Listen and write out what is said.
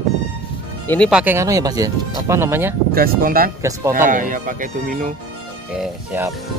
Ini pakai nganu ya Mas ya? Apa namanya? Gas spontan. Gas spontan ya? Ya, pakai domino. Oke, siap.